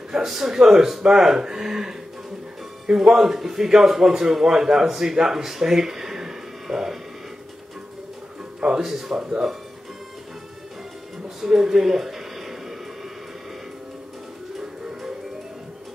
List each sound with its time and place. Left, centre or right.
0.1 s a man's voice: centre
8.5 s speech: right
8.8 s a man's voice: centre
11.2 s a sound: centre
14.6 s music: centre